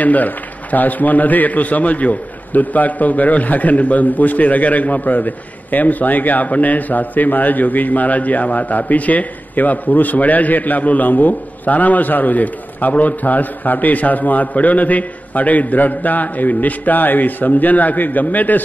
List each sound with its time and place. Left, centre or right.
0.0 s a man's voice: left